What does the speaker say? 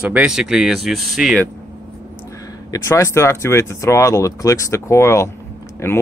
So basically, as you see it, it tries to activate the throttle, it clicks the coil and